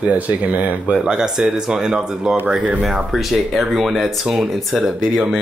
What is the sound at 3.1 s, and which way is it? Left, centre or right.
Speech, centre.